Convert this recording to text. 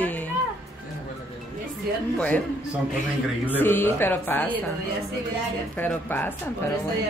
Es cierto. Bueno. Son cosas increíbles, ¿verdad? Sí, pero pasan. Sí, pero pasan, pero bueno.